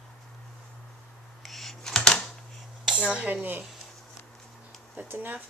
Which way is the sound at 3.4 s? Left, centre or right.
Right.